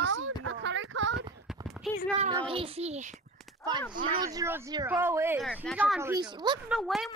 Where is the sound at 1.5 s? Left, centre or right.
Centre.